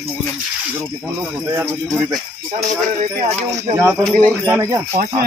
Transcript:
इधर किसान लोग होते हैं यार कुछ दूरी पे। यहाँ तो और किसान है क्या?